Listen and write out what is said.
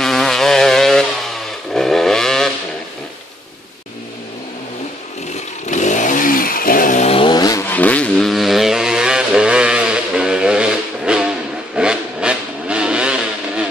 (no speech)